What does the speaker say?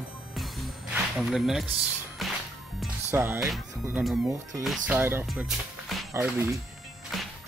On the next side, we're going to move to this side of the RV.